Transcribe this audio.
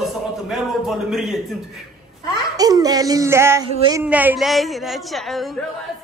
Socoto meel walba la mariye tinta. Inna lilaahi wa inna ilayhi raajicuun.